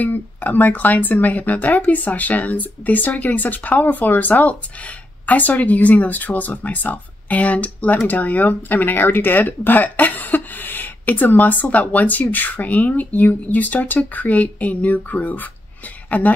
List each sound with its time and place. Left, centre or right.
0.0 s speech: left